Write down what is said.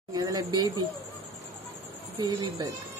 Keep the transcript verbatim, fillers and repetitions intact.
இதில் baby baby back.